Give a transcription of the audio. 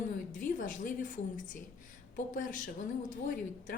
Дві важливі функції. По-перше, вони утворюють